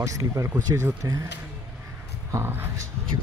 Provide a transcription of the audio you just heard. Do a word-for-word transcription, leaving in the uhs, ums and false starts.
और sleeper coaches होते हैं। हाँ।